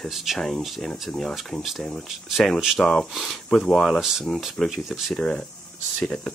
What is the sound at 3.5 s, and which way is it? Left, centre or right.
Speech, centre.